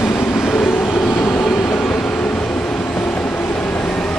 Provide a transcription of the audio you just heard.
(no speech)